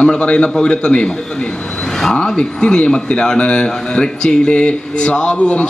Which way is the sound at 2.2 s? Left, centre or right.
Centre.